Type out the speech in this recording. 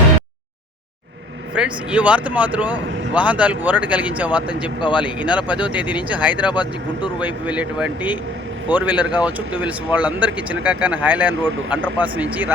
Friends, ఈ వార్త మాత్రం వాహనదారులకు ఊరట కలిగించే వార్త అని చెప్పుకోవాలి. ఈ నెల 10వ తేదీ నుంచి హైదరాబాద్ నుంచి గుంటూరు వైపు వెళ్ళేటువంటి 4 వీలర్ కావచ్చు, 2 వీలర్స్ వాళ్ళందరికీ Chinakakani Highland road under pass నుంచి